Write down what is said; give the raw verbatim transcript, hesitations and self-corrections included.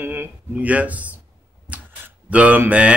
Yes. The man.